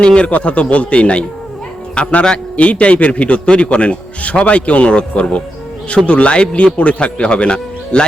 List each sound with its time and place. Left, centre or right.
0.0 s speech: left
0.4 s a man's voice: left